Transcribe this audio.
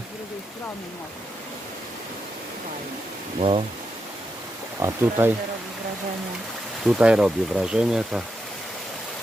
Z drugiej strony może. Fajnie. No. A tutaj, Robi wrażenie. Tutaj robi wrażenie ta.